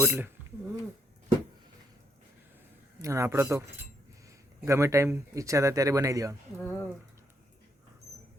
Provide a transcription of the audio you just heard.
એટલે અને આપણે તો ગમે ટાઈમ ઈચ્છા થાય ત્યારે બનાવી દેવાનું. હા.